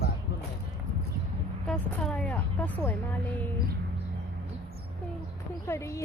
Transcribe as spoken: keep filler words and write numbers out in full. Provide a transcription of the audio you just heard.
ก็อะไรอ่ะ ก็สวยมาเลย เพิ่งเพิ่งเคยได้ยิน.